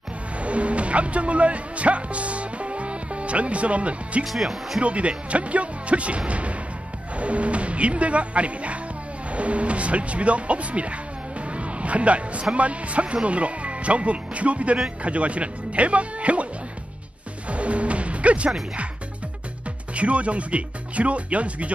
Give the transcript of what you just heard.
깜짝 놀랄 찬스! 전기선 없는 직수형 큐로비데 전격 출시! 임대가 아닙니다. 설치비도 없습니다. 한 달 33,000원으로 정품 큐로비데를 가져가시는 대박 행운! 끝이 아닙니다. 큐로 정수기, 큐로 연수기죠.